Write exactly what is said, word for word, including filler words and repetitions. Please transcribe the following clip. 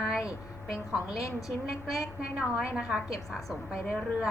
เป็นของเล่นชิ้นเล็กๆ น้อยๆนะคะ เก็บสะสมไปเรื่อยๆ